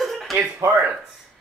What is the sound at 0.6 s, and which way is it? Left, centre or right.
Speech, right.